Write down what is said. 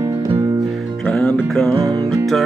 Trying to come to terms.